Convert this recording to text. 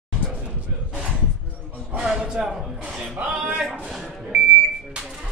All right, let's have them. Stand by.